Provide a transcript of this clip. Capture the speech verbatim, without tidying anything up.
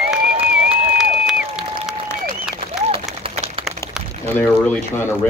And they were really trying to